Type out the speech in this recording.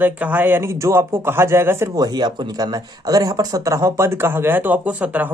कहा है, यानी कि जो आपको कहा जाएगा सिर्फ वही आपको निकालना है। अगर यहाँ पर 17वां पद कहा गया है तो आपको 17वां